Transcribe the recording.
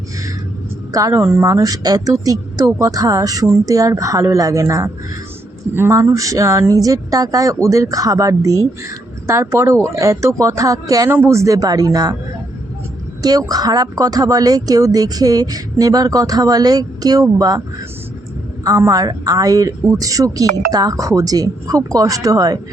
কারণ মানুষ এত তিক্ত কথা শুনতে আর ভালো লাগে না। মানুষ নিজের টাকায় ওদের খাবার দিই, তারপরেও এত কথা কেন বুঝতে পারি না। কেউ খারাপ কথা বলে, কেউ দেখে নেবার কথা বলে, কেউ বা আমার আয়ের উৎস কী তা খোঁজে। খুব কষ্ট হয়।